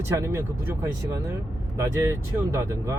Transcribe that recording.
그렇지 않으면 그 부족한 시간을 낮에 채운다든가.